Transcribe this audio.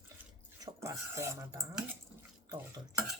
Çok bastırmadan dolduracağız.